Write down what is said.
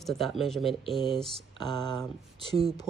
Of that measurement is 2.